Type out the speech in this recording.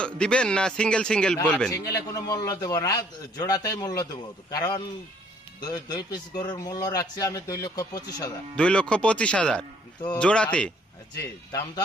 দিবেন না single single বলবেন? সিঙ্গেলে কোনো মূল্য দেবো না, জোড়াতেই মূল্য দেবো। কারণ দুই পিস গরুর মূল্য রাখছি আমি 2,25,000। 2,25,000 তো জোড়াতে? জি, দাম।